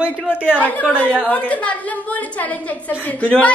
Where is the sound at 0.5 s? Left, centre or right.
Centre.